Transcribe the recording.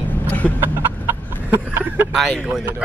I ain't going there.